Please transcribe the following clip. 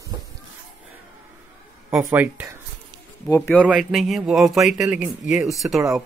Of white, वो pure white नहीं है, वो ऑफ वाइट है, लेकिन ये उससे थोड़ा ऑफ।